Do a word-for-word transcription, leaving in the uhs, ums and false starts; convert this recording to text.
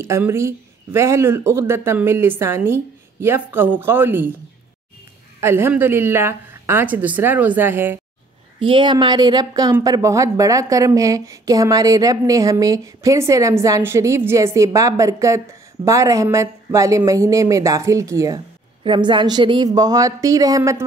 अमरी वहलुल उक़दतम मिन लिसानी यफ़क़हू क़ौली। अल्हम्दुलिल्लाह, आज दूसरा रोज़ा है। ये हमारे रब का हम पर बहुत बड़ा करम है कि हमारे रब ने हमें फिर से रमज़ान शरीफ जैसे बाबरकत बारहमत वाले महीने में दाखिल किया। रमज़ान शरीफ बहुत ही रहमत।